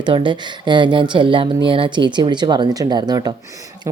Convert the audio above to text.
അതുകൊണ്ട് ഞാൻ ചെല്ലാമെന്ന് ഞാൻ ആ ചേച്ചിയെ വിളിച്ച് പറഞ്ഞിട്ടുണ്ടായിരുന്നു കേട്ടോ.